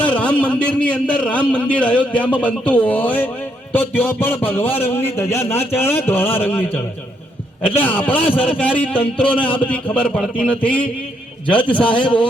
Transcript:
રામ મંદિરની અંદર રામ મંદિર અયોધ્યામાં બનતું હોય તો ત્યાં પણ ભગવા રંગની ધજા ના ચડે, ધોળા રંગની ચડે. એટલે આપણા સરકારી તંત્રોને આ બધી ખબર પડતી નથી. જજ સાહેબ.